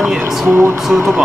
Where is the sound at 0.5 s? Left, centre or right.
Right.